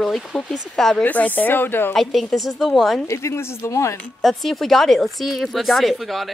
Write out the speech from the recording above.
Really cool piece of fabric right there. This is so dope. I think this is the one. I think this is the one. Let's see if we got it. Let's see if we got it. Let's see if we got it.